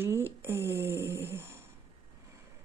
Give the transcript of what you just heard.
E.